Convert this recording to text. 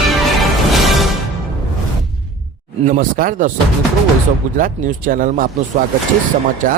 નમસ્કાર દર્શક મિત્રો, voice of Gujarat news ચેનલમાં આપનું સ્વાગત છે. સમાચાર.